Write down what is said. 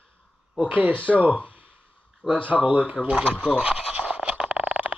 Okay, so let's have a look at what we've got.